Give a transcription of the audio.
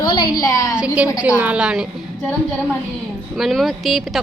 Chicken తినాలని. జ్వరం జ్వరం అని. మనము తీపి.